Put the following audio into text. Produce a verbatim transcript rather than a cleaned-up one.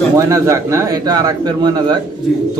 ময়না যাক না, এটা আর এক পেয়ার ময়না যাক।